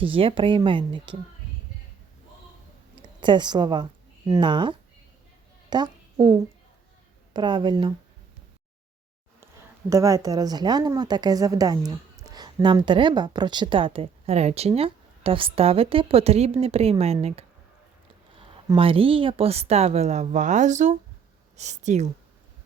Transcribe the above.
Є прийменники. Це слова на та у. Правильно. Давайте розглянемо таке завдання. Нам треба прочитати речення та вставити потрібний прийменник. Марія поставила вазу стіл.